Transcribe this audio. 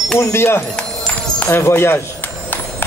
Un viaje, un voyage.